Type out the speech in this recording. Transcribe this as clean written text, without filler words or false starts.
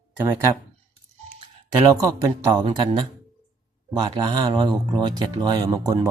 ใช่ไหมครับ แต่เราก็เป็นต่อเหมือนกันนะ บาทละ500 600 700บางคน